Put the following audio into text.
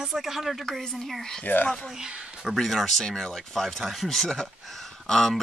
It's like 100 degrees in here. It's lovely. We're breathing our same air like 5 times. But